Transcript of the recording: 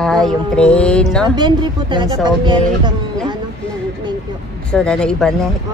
Yung train, no? Benri po talaga pag meron kang ano, ng menkyo. So, na iba na.